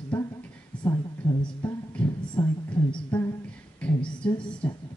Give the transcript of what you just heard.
Back, side close back, side close back, coaster step.